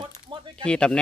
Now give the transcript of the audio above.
ที่ตำแหน่ง